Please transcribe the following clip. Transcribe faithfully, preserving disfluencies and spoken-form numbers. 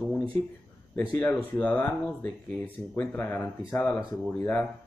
Municipio. Decir a los ciudadanos de que se encuentra garantizada la seguridad.